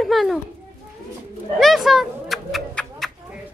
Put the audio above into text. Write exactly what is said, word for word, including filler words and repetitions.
Hermano. Nelson.